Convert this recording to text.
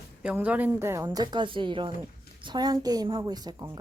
명절인데 언제까지 이런 서양 게임 하고 있을 건가?